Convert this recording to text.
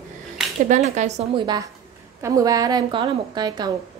Tiếp đến là cây số 13. Cây 13 ở đây em có là một cây cần.